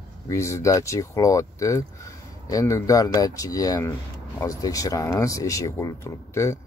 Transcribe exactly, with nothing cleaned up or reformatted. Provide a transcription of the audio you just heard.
Вызов datchik uxlayapti. Endi удар datchigi ham hozir tekshiramiz. Eshik qo'lib turibdi.